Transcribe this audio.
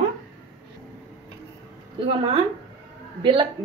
ఇదిగోమ్మా.